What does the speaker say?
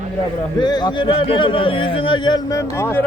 1000 lira niye ben yüzüne gelmem 1000 lira.